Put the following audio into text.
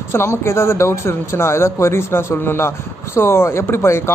So நமக்கு ஏதாவது doubts இருந்துச்சுன்னா, ஏதாவது கொரிஸ்லாம் சொல்லணுன்னா, ஸோ எப்படி?